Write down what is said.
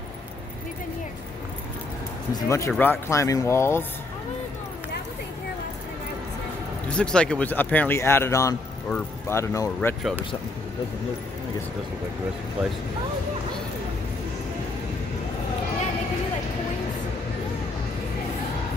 We've been here. There's a bunch of rock climbing walls. That wasn't here last time I was here. This looks like it was apparently added on, or I don't know, or retro or something. It doesn't look, I guess it does look like the rest of the place. Oh, yeah. Yeah, they give you like coins.